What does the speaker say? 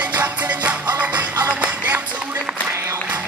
Drop to the drop, all the way down to the ground.